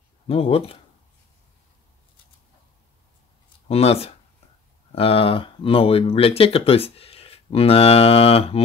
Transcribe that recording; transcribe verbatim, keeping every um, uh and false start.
Ну вот. У нас а, новая библиотека, то есть а, мы